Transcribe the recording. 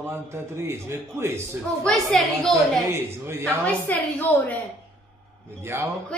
93esimo, e questo è il Oh, questo è il rigore. 93esimo, vediamo. Ma questo è il rigore. Vediamo.